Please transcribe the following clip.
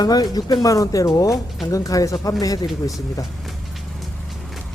600만원대로 당근카에서 판매해드리고 있습니다.